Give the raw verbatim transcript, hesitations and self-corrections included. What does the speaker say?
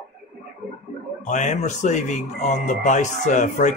I am receiving on the base uh, frequency.